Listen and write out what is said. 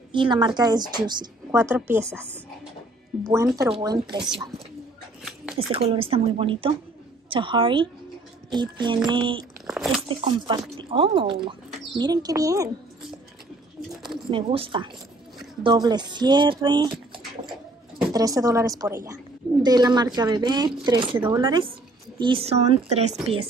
Y la marca es Juicy. 4 piezas. Buen, pero buen precio. Este color está muy bonito. Tahari. Y tiene este compartido. Oh, miren qué bien. Me gusta. Doble cierre. 13 dólares por ella. De la marca Bebé, 13 dólares. Y son 3 piezas.